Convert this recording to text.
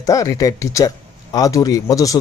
Retired teacher Aduri Madhusudan.